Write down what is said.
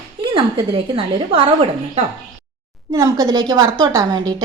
ഇനി നമുക്കിതിലേക്ക് നല്ലൊരു വറവിടണം കേട്ടോ. ഇനി നമുക്കിതിലേക്ക് വറുത്തോട്ടാൻ വേണ്ടിയിട്ട്.